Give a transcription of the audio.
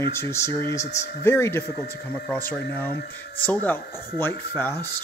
22 series. It's very difficult to come across right now. It's sold out quite fast.